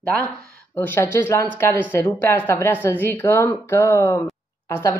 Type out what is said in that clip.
Da? Și acest lanț care se rupe, asta vrea să zică că